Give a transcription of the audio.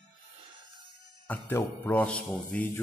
Até o próximo vídeo.